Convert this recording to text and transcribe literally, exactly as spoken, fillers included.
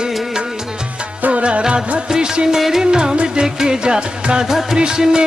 তোরা রাধা কৃষ্ণের নাম ডেকে যা, রাধা কৃষ্ণের।